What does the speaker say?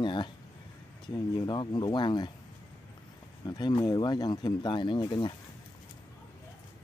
Nhà chứ nhiều đó cũng đủ ăn rồi. Mà thấy mê quá ăn thêm tay nữa nha cả nhà.